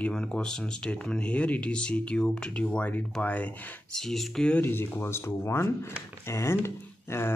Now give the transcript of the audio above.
Given question statement here, it is c cubed divided by c square is equals to 1, and